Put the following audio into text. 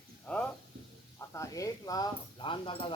असा एकला लहान दादा.